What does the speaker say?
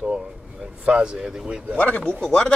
In fase di guida. Guarda che buco, guarda.